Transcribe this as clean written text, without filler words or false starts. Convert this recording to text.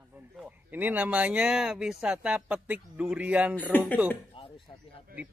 Ini namanya wisata petik durian runtuh. Di